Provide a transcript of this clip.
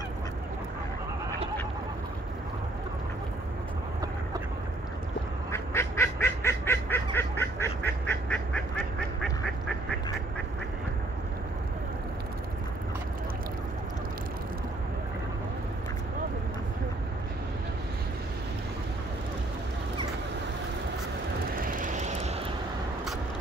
(no speech)